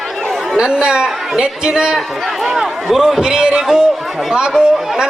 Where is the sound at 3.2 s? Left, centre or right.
Centre.